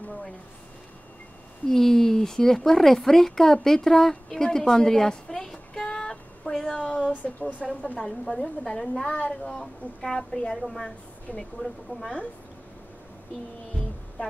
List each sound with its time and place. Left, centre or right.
1.7 s a woman's voice: centre
4.1 s a sound: centre
5.9 s child singing: left
6.5 s a sound: centre
7.2 s speech: left
8.0 s a woman's voice: centre
9.0 s speech: left
9.5 s a woman's voice: centre
11.3 s speech: left
12.0 s a woman's voice: left